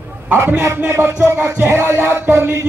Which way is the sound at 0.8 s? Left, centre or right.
Right.